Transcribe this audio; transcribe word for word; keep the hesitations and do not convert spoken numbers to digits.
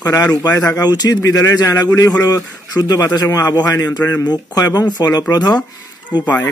করার উপায় থাকা উচিত। বিদ্যালয়ের জানালাগুলি হলো শুদ্ধ বাতাস এবং আবহাওয়া নিয়ন্ত্রণের মুখ্য এবং ফলপ্রদ উপায়।